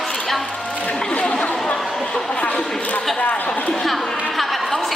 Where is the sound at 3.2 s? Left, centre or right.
Left.